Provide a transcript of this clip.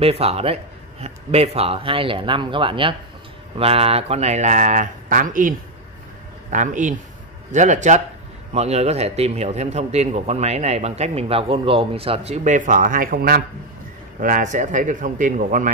B phở đấy, B phở 205 các bạn nhé. Và con này là 8 in, 8 in, rất là chất. Mọi người có thể tìm hiểu thêm thông tin của con máy này bằng cách mình vào Google, mình search chữ B phở 205 là sẽ thấy được thông tin của con máy.